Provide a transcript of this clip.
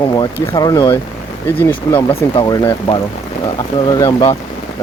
হয়, কী কারণে হয়, এই জিনিসগুলো আমরা চিন্তা করি না একবারও। আপনারা আমরা।